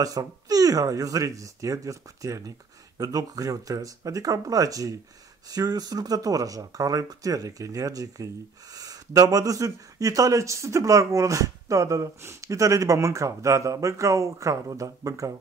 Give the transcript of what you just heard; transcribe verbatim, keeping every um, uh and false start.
Sau, eu sunt rezistent, eu sunt puternic, eu duc greutăți, adică îmi place, eu, eu sunt luptător așa, calul e puternic, energic, e... Dar m-a dus în Italia, ce se întâmplă acolo? Da, da, da. Italienii mă mâncau, da, da, mâncau calul, da, mâncau.